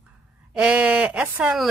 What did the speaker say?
Essa